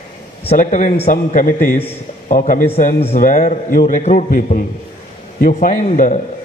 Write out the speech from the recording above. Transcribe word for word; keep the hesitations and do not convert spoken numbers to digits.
Selected in some committees or commissions where you recruit people, you find uh,